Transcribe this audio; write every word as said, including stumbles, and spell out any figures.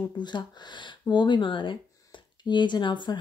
छोटू सा, वो बीमार है। ये जनाब।